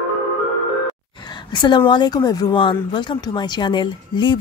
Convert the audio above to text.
Assalamu alaikum everyone, welcome to my channel Live.